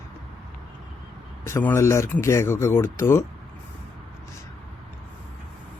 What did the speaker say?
നമ്മളെല്ലാവർക്കും കേക്കൊക്കെ കൊടുത്തു.